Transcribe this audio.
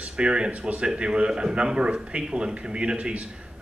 Experience was that there were a number of people and communities.